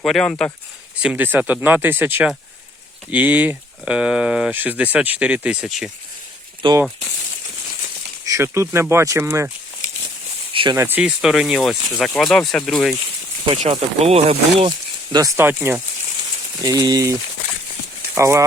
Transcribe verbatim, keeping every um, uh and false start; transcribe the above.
Варіантах сімдесят одна тисяча і е, шістдесят чотири тисячі. То, що тут не бачимо ми, що на цій стороні ось закладався другий початок, вологи було достатньо. І... Але